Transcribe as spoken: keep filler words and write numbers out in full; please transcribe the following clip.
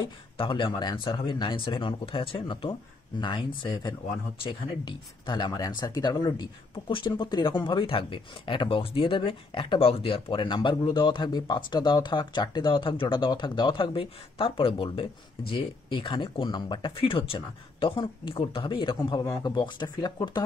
তাহলে আমার অ্যান্সার হবে nine seven one কোথায় আছে না তো nine seven one হচ্ছে এখানে ডি। তাহলে আমার অ্যান্সার কি দাঁড়ালো? ডি। কোশ্চেন পত্র এরকমভাবেই থাকবে, একটা বক্স দিয়ে দেবে, একটা বক্স দেওয়ার পরে নাম্বারগুলো দেওয়া থাকবে, পাঁচটা দেওয়া থাক, চারটে দেওয়া থাক, জটা দেওয়া থাক, দেওয়া থাকবে। তারপরে বলবে যে এখানে কোন নাম্বারটা ফিট হচ্ছে না, তখন কি করতে হবে, এরকমভাবে আমাকে বক্সটা ফিল আপ করতে হবে।